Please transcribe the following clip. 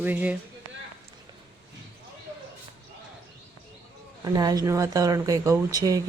છે. અને આજનું વાતાવરણ કંઈક આવું છે.